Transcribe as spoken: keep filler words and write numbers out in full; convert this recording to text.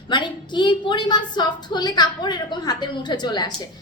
মানে কি পরিমাণ সফট হলে কাপড় এরকম হাতের মুঠে চলে আসে।